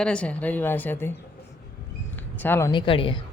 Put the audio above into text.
કરે છે, રવિવાર છે તે. ચાલો નીકળીએ.